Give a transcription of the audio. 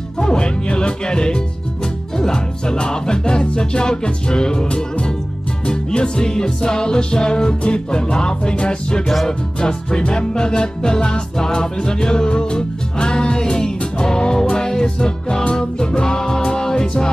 When you look at it, life's a laugh and death's a joke, it's true. You see it's all a show, keep them laughing as you go. Just remember that the last laugh is on you. And always look on the bright side.